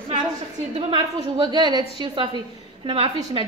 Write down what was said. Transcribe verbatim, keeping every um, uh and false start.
ما عرفتش أختي دابا، ما عرفوش، هو قال هذا الشيء وصافي، حنا ما عارفينش. ما.